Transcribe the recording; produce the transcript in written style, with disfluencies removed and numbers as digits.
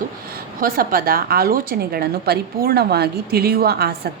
ಹೊಸ ಪದ, ಆಲೋಚನೆಗಳನ್ನು ಪರಿಪೂರ್ಣವಾಗಿ ತಿಳಿಯುವ ಆಸಕ್ತಿ.